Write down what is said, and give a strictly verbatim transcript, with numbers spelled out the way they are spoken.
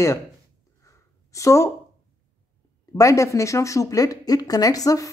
Here. So by definition of shoe plate, it connects the